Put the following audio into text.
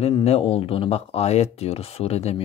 Ne olduğunu, bak ayet diyoruz, sure demiyoruz.